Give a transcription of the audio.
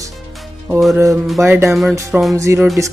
और buy diamonds from zero.